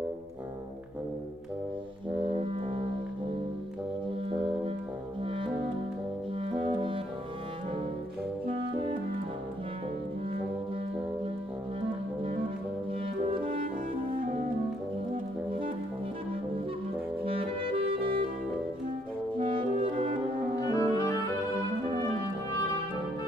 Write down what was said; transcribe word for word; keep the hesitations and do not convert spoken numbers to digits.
(no speech)